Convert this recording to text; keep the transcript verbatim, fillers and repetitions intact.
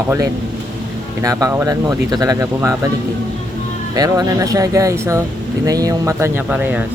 Makulit. Pinapakawalan mo, dito talaga bumabalik eh. Pero ano na siya guys, oh. Tingnan niyo yung mata niya parehas.